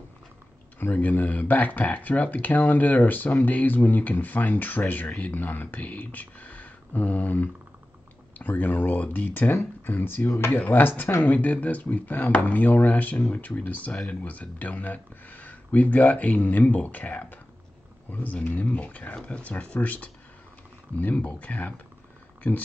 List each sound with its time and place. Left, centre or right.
0.7 s speech: left
11.2 s speech: left
21.0 s speech: left